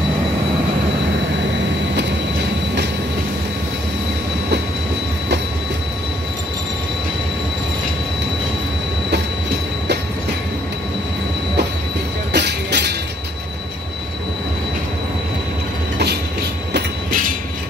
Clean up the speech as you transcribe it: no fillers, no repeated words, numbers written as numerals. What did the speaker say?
(no speech)